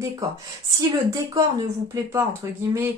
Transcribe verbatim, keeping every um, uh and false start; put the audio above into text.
Décor. Si le décor ne vous plaît pas, entre guillemets,